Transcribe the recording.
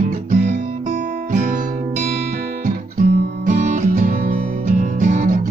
(no speech)